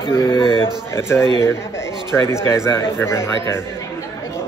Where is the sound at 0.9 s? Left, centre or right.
Centre.